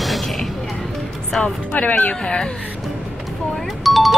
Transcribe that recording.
Okay. Yeah. So what about you, Pear? 4.